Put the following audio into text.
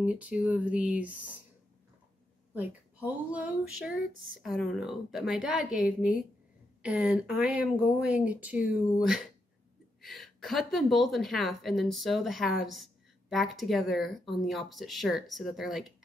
Two of these like polo shirts, I don't know, that my dad gave me, and I am going to cut them both in half and then sew the halves back together on the opposite shirt so that they're like